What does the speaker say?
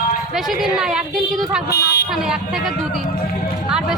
বেশি দিন না, একদিন কিন্তু থাকবে মাঝখানে, 1 থেকে 2 দিন, আর বেশি।